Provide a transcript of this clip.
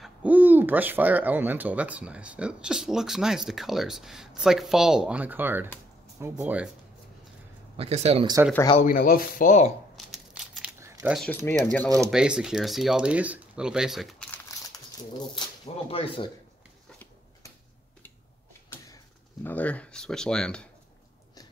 Ooh, Brushfire Elemental. That's nice. It just looks nice, the colors. It's like fall on a card. Oh boy. Like I said, I'm excited for Halloween. I love fall. That's just me. I'm getting a little basic here. See all these? A little basic. Just a little basic. Another Switch land.